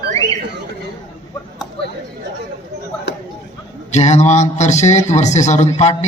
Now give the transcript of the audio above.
Jai Hanuman Tarshet versus Arun Patni.